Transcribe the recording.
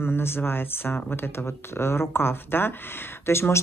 Называется вот это вот рукав, да. То есть можно